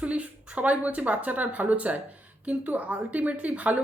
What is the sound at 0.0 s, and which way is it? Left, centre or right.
A woman's voice, right.